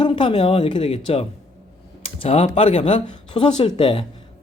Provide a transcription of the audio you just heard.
흐름 타면 이렇게 되겠죠. 자, 빠르게 하면 소설 쓸 때.